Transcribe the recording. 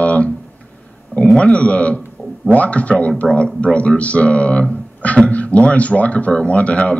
One of the Rockefeller brothers, Laurance Rockefeller, wanted to have